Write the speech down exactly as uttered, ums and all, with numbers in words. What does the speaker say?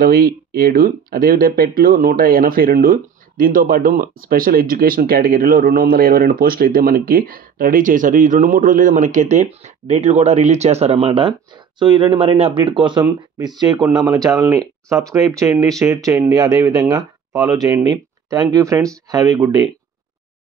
ఇరవై ఏడు, అదేవిధంగా పెట్లు నూట ఎనభై రెండు, దీంతోపాటు స్పెషల్ ఎడ్యుకేషన్ కేటగిరీలో రెండు వందల ఇరవై రెండు పోస్టులు అయితే మనకి రెడీ చేశారు. ఈ రెండు మూడు రోజులు అయితే మనకైతే డేట్లు కూడా రిలీజ్ చేస్తారన్నమాట. సో ఈ రెండు మరిన్ని అప్డేట్ కోసం మిస్ చేయకుండా మన ఛానల్ని సబ్స్క్రైబ్ చేయండి, షేర్ చేయండి, అదేవిధంగా ఫాలో చేయండి. Thank you friends, have a good day.